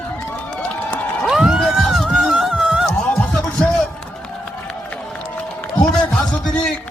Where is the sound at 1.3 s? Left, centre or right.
Centre.